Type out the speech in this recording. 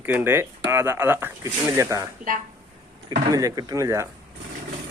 ഉണ്ട്. അതാ അതാ കിട്ടണില്ല കേട്ടാ, കിട്ടണില്ല കിട്ടണില്ല.